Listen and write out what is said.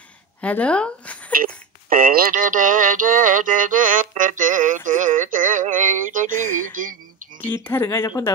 Hello? Guitar ring·ajokon.